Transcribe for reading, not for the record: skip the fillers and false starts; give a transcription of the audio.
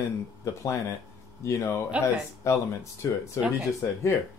The planet, you know, has elements to it. So he just said, here.